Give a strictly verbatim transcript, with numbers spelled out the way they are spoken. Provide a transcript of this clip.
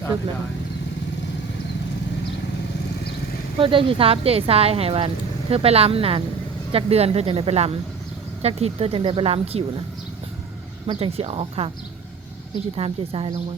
สุดแล้ว เพิ่นได้สิถามเจทรายให้ว่าเธอไปลำนั่นจักเดือนเธอจังได้ไปลำ จักทิศเธอจังได้ไปลำคิวนะ มันจังสิออกคัก เธอสิถามเจทรายลองเบิ่ง